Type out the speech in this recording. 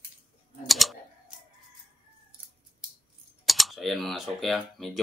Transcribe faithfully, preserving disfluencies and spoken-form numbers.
So ayan mga suki ha, medyo